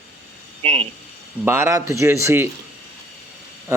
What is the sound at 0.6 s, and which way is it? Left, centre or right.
Speech, right.